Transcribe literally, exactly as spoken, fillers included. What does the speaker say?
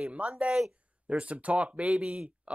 Monday. There's some talk maybe.